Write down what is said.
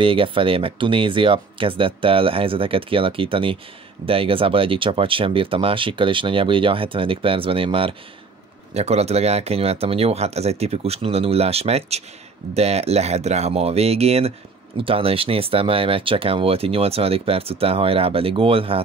Vége felé meg Tunézia kezdett el helyzeteket kialakítani, de igazából egyik csapat sem bírt a másikkal, és nagyjából így a 70. percben én már gyakorlatilag elkönyveltem, hogy jó, hát ez egy tipikus 0-0-ás meccs, de lehet dráma a végén. Utána is néztem, mely meccseken volt így 80. perc után hajrábeli gól, hát.